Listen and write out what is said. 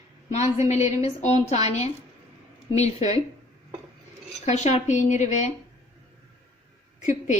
Malzemelerimiz 10 tane milföy, kaşar peyniri ve küp peyniri.